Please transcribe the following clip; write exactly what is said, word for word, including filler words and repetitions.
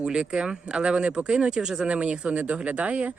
Вулики, але вони покинуті, вже за ними ніхто не доглядає.